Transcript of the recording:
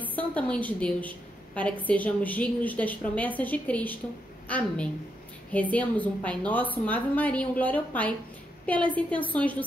Santa Mãe de Deus, para que sejamos dignos das promessas de Cristo. Amém. Rezemos um Pai Nosso, uma Ave Maria, um Glória ao Pai, pelas intenções do